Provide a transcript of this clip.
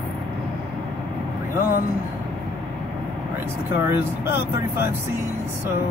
Bring it on. All right, so the car is about 35C, so